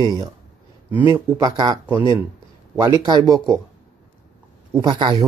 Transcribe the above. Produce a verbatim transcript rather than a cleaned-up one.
An. Men ou pa ka konnen. Ou ale kay bòkò, ou pa ka.